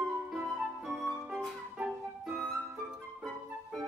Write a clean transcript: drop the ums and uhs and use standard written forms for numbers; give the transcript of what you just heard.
(no speech)